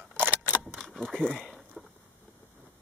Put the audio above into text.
Okay.